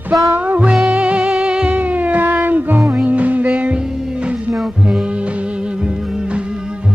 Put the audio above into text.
For where I'm going there is no pain.